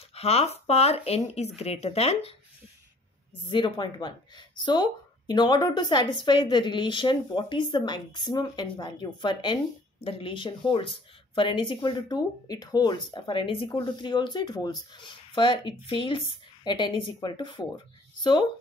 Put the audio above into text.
Half power n is greater than 0.1. So in order to satisfy the relation, what is the maximum n value? For n, the relation holds. For n is equal to 2, it holds. For n is equal to 3 also it holds. For it fails at n is equal to 4. So